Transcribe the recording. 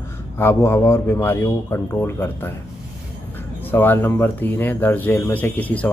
आबो हवा और बीमारियों को कंट्रोल करता है। सवाल नंबर 3 है, दर्ज ज़ैल में से किसी सवाल।